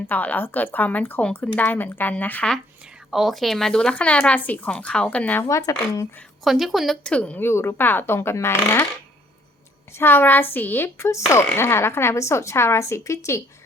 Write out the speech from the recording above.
ต่อแล้วเกิดความมั่นคงขึ้นได้เหมือนกันนะคะ โอเค มาดูลัคนาราศีของเขากันนะ ว่าจะเป็นคนที่คุณนึกถึงอยู่หรือเปล่าตรงกันไหมนะ ชาวราศีพฤษภนะคะลัคนาพฤษภชาวราศีพิจิก